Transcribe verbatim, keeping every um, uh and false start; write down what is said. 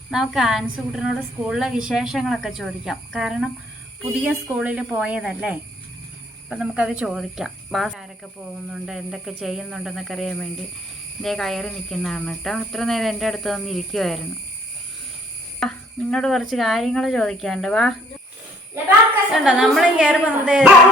നമുക്ക് ആൻസുകൂട്ടനോട് സ്കൂളിലെ വിശേഷങ്ങളൊക്കെ ചോദിക്കാം. കാരണം പുതിയ സ്കൂളിൽ പോയതല്ലേ, അപ്പം നമുക്കത് ചോദിക്കാം. ബാ, ആരൊക്കെ പോകുന്നുണ്ട്, എന്തൊക്കെ ചെയ്യുന്നുണ്ടെന്നൊക്കെ അറിയാൻ വേണ്ടി. ഇതേ കയറി നിൽക്കുന്നതാണ് കേട്ടോ. അത്ര നേരം എന്റെ അടുത്ത് വന്നിരിക്കുമായിരുന്നു. ആ, നിന്നോട് കുറച്ച് കാര്യങ്ങൾ ചോദിക്കാണ്ട് വാ. കണ്ടോ, നമ്മളെ കയറി വന്നത്.